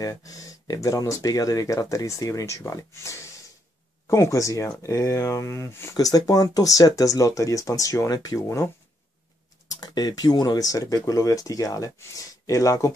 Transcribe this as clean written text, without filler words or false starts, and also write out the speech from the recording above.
E verranno spiegate le caratteristiche principali. Comunque sia, questo è quanto, 7 slot di espansione più 1, e più 1 che sarebbe quello verticale, e la